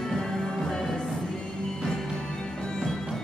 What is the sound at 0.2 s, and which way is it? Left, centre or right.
Music, centre.